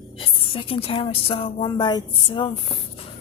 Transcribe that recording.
It's the second time I saw one by itself.